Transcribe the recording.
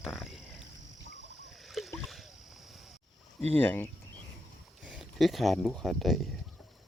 ตาย อีหยัง คือขาดดูขาดได้